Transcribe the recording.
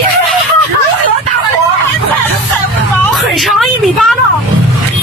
如何大火？腿长1.8米呢。